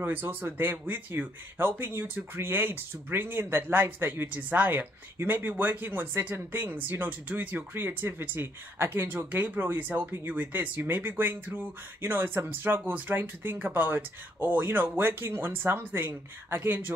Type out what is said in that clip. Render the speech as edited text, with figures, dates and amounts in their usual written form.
Is also there with you, helping you to create, to bring in that life that you desire. You may be working on certain things, you know, to do with your creativity. Archangel Gabriel is helping you with this. You may be going through, you know, some struggles, trying to think about or, you know, working on something. Archangel